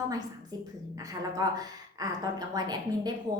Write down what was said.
มา 30 ผืนนะคะ แล้วก็ตอนกลางวันแอดมินได้โพ